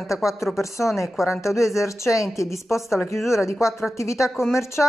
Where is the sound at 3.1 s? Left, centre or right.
Centre.